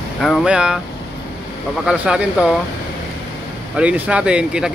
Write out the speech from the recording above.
Mamaya, papakalas natin to. Malinis natin, kita.